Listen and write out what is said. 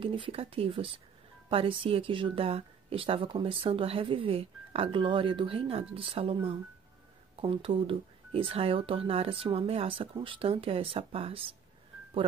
Significativas. Parecia que Judá estava começando a reviver a glória do reinado de Salomão. Contudo, Israel tornara-se uma ameaça constante a essa paz. Por